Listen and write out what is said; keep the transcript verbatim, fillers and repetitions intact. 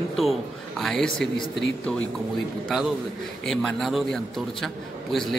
A ese distrito y como diputado emanado de Antorcha, pues le